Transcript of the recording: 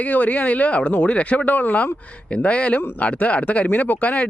വരികയാണെങ്കിൽ അവിടെ നിന്ന് ഓടി രക്ഷപ്പെട്ടോളണം. എന്തായാലും അടുത്ത കരിമീനെ പൊക്കാനായിട്ട്.